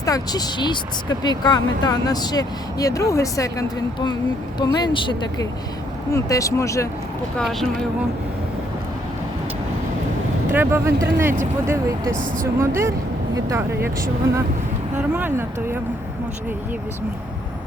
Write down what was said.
Так, чи 6 з копійками. Та, у нас ще є другий секонд, він поменший такий. Ну, теж, може, покажемо його. Треба в інтернеті подивитись цю модель гітари. Якщо вона нормальна, то я, може, її візьму.